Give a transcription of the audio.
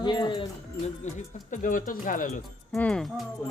हे फक्त गवतच घालायला.